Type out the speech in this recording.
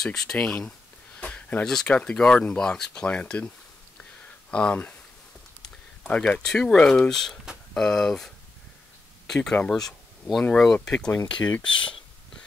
16, and I just got the garden box planted. I've got two rows of cucumbers, one row of pickling cukes.